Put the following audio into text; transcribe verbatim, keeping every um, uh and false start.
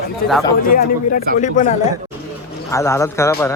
कोहली आणि विराट कोहली पण आलाय. आज हालत खराब आहे.